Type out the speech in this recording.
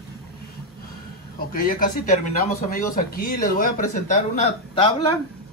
Ok, ya casi terminamos, amigos. Aquí les voy a presentar una tabla.